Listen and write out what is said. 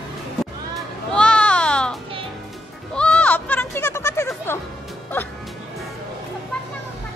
와! 와, 아빠랑 키가 똑같아졌어.